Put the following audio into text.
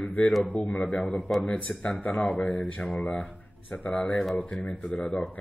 Il vero boom l'abbiamo avuto un po' nel 79, diciamo, è stata la leva all'ottenimento della DOC.